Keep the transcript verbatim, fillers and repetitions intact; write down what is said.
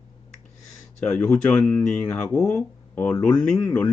자, 요전링하고 어, 롤링.